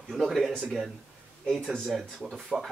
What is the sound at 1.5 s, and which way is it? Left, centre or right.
Speech, centre.